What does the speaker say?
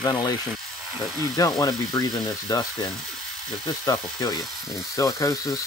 Ventilation. But you don't want to be breathing this dust in, because this stuff will kill you. I mean, silicosis.